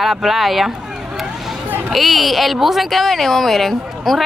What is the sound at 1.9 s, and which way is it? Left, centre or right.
Speech, centre.